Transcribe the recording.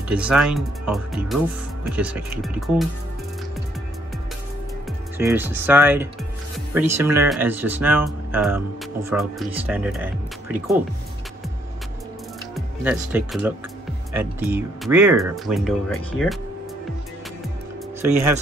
design of the roof, which is actually pretty cool. So here's the side, pretty similar as just now. Overall pretty standard and pretty cool. Let's take a look at the rear window right here. So you have